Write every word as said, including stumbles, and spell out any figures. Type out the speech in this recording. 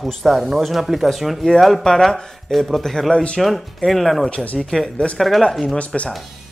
Ajustar, ¿no? Es una aplicación ideal para eh, proteger la visión en la noche, así que descárgala y no es pesada.